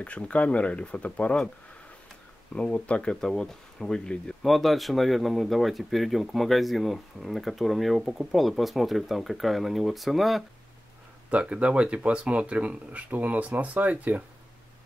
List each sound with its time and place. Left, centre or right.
0.0 s speech: left
2.5 s speech: centre
4.4 s speech: centre
11.2 s speech: centre